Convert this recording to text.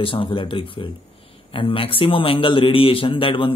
Of electric field and maximum angle radiation that one.